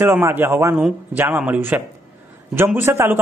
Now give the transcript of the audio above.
ખસેડવામાં આવ્યા હોવાનું જાણવા મળ્યું છે. જંબુસર તાલુકા.